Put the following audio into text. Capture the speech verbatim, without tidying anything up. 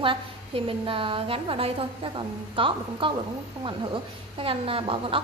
Thì mình gắn vào đây thôi, chứ còn có được không có được cũng không ảnh hưởng. Các anh bỏ con ốc.